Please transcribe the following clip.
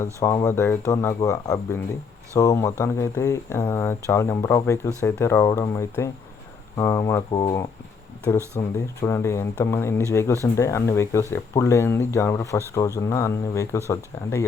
స్వామివారి దయతో నాకు అబ్బింది. సో మొత్తానికైతే చాలా number of vehicles అయితే రావడం అయితే మనకు తెలుస్తుంది. చూడండి ఎంతమంది ఎన్ని వెహికల్స్ ఉంటే అన్ని వెహికల్స్ ఎప్పుడు లేనిది జనవరి 1 రోజున అన్ని వెహికల్స్ వచ్చాయి. అంటే.